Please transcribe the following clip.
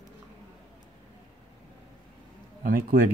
আমি কুয়েট।